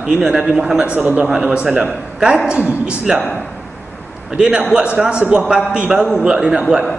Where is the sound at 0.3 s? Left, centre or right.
Right.